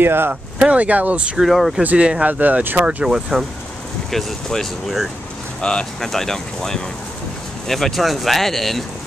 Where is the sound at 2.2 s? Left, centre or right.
Right.